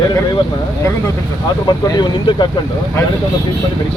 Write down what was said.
ಡ್ರೈವರ್ನ ಕರ್ಕೊಂಡು ಹೋಗ್ತೀನಿ sir. Order ಮಾಡ್ಕೊಂಡು ಇವನ್ ಹಿಂದಕ್ಕೆ ಹಾಕೊಂಡು ಗಾಡಿ ತಗೊಂಡು ಸೀಸ್ ಮಾಡಿ ಮೆಡಿಕಲ್.